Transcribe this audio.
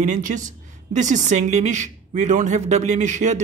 Inches. This is singly mesh. We don't have doubly mesh here.